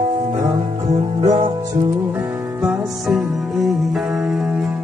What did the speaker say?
Nang·kon ra·jok basee.